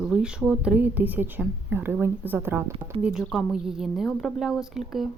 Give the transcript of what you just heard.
Вийшло 3000 гривень затрат. Від жука ми її не обробляли, оскільки